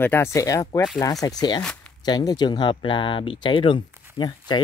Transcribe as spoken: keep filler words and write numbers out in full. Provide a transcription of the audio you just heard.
Người ta sẽ quét lá sạch sẽ, tránh cái trường hợp là bị cháy rừng nhá, cháy.